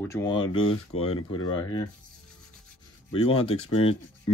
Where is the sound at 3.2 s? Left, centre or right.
Left.